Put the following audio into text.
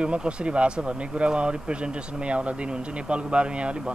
कसरी भएको छ भन्ने कुरा उहाँहरू प्रेजेन्टेसनमा यहाँलाई दिनुहुन्छ। नेपालको बारेमा यहाँले।